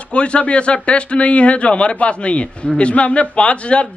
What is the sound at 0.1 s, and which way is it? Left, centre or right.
A man's voice, left.